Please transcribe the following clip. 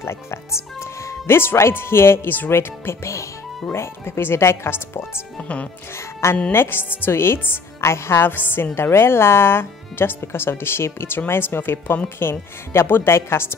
Like that. This right here is red pepper. Red pepper is a die cast pot. And next to it, I have Cinderella. Just because of the shape, it reminds me of a pumpkin. They are both die cast.